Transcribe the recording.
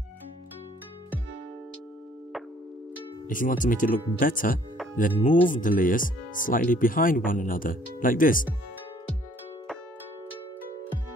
If you want to make it look better, then move the layers slightly behind one another, like this.